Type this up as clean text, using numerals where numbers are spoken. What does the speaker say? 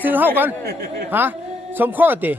ซื้อเฮาก่อน ฮะ สมข้อติ